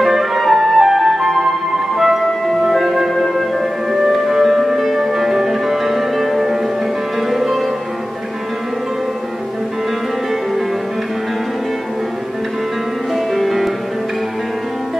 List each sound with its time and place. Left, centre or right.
0.0 s flute: centre
2.0 s music: centre
13.1 s music: centre